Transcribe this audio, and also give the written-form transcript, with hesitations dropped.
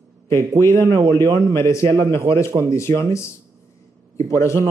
Que cuida Nuevo León merecía las mejores condiciones y por eso no.